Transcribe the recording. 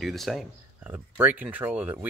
Do the same. Now, the brake controller that we